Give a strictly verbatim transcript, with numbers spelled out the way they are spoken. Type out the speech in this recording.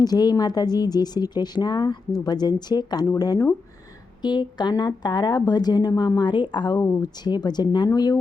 જય માતાજી, જય શ્રી કૃષ્ણનું ભજન છે કાનુડાનું કે કાના તારા ભજનમાં મારે આવવું છે. ભજન નાનું એવું.